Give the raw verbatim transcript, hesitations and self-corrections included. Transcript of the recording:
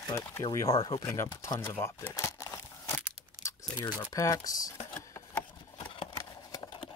But here we are opening up tons of optics. So here's our packs.